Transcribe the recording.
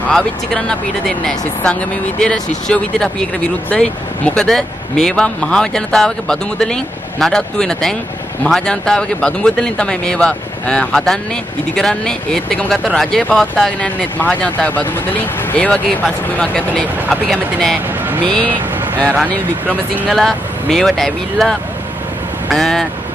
පාවිච්චි කරන්න අපි ඉඩ දෙන්නේ නැහැ. ශිෂ්‍ය සංගමයේ විදියට, ශිෂ්‍යයෝ විදියට අපි ඒකට විරුද්ධයි. මොකද මේවා මහා ජනතාවගේ බදු මුදලින් නඩත්තු වෙන තැන්, මහා ජනතාවගේ බදු මුදලින් තමයි මේවා හදන්නේ, ඉදි කරන්නේ. ඒත් එක්කම ගත්ත රජය පවත්වාගෙන යන්නේත් මහා ජනතාවගේ බදු මුදලින්. ඒ වගේ පසුබිමක් ඇතුලේ අපි කැමති නෑ මේ රනිල් වික්‍රමසිංහලා මේවට ඇවිල්ලා.